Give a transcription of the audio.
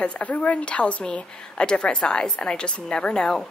Because everyone tells me a different size and I just never know.